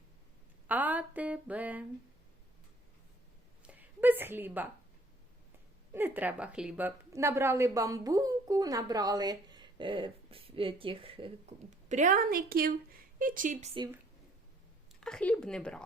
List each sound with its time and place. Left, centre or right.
0.7 s a woman's voice: centre
3.7 s a woman's voice: centre
5.9 s a woman's voice: centre; by 13.7 s right
13.7 s a woman's voice: centre
15.0 s speech: centre